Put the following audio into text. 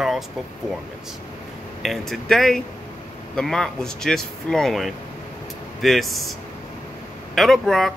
Performance. And today, Lamont was just flowing this Edelbrock